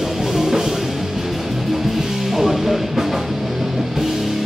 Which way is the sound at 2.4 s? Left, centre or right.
Centre.